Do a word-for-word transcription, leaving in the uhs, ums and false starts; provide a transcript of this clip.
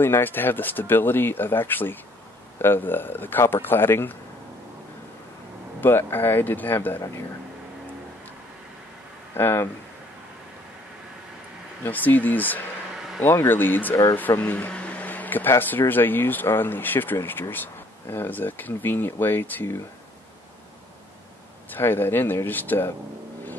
Really nice to have the stability of actually of the, the copper cladding, but I didn't have that on here. Um, you'll see these longer leads are from the capacitors I used on the shift registers. Uh, it was a convenient way to tie that in there. Just uh,